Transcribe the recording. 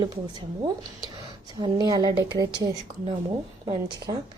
పోసాము. So అన్నీ అలా decorate చేసుకున్నాము మంచిగా.